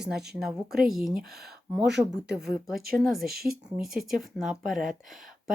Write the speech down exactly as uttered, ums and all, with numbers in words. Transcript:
Призначена в Україні, може бути виплачена за шість місяців наперед.